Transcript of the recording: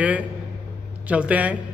चलते हैं।